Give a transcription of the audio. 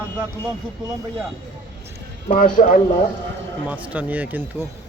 মাশাআল্লাহ। মাছটা নিয়ে কিন্তু।